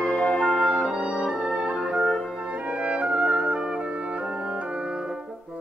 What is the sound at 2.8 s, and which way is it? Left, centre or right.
Music, right.